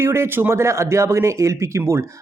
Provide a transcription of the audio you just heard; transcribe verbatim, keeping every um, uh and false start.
കുട്ടിയുടെ ചുമതല അധ്യാപകനെ ഏൽപ്പിക്കുമ്പോൾ.